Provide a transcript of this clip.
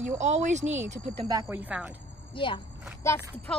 You always need to put them back where you found. Yeah, that's the problem.